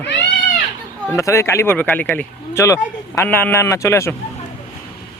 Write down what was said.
তোমরা সবাই কালি পড়বে, কালি কালি। চলো, আর না আর না আর না, চলে আসো।